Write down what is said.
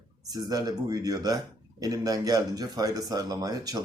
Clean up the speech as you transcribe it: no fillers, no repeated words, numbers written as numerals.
Sizlerle bu videoda elimden geldiğince fayda sağlamaya çalışacağım.